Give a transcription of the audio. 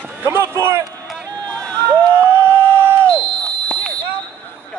Come up for it! Woo!